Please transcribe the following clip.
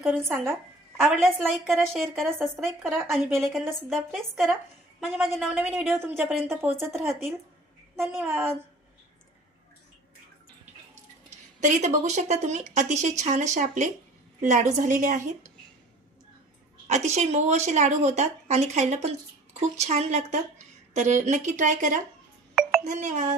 करून सांगा. आवडल्यास लाईक करा, शेअर करा, सबस्क्राईब करा आणि बेल आयकॉनला सुद्धा प्रेस करा, म्हणजे माझे नवनवीन व्हिडिओ तुमच्यापर्यंत पोहोचत राहतील. धन्यवाद. तर इथं बघू शकता तुम्ही, अतिशय छान असे आपले लाडू झालेले आहेत. अतिशय मऊ असे लाडू होतात आणि खायला पण खूप छान लागतात. तर नक्की ट्राय करा. धन्यवाद.